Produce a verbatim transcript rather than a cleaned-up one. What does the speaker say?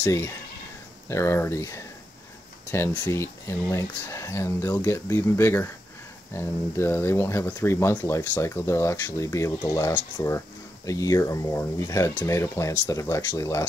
See, they're already ten feet in length, and they'll get even bigger, and uh, they won't have a three-month life cycle. They'll actually be able to last for a year or more, and we've had tomato plants that have actually lasted.